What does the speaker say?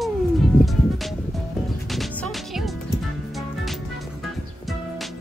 So cute.